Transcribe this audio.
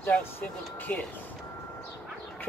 That single kiss.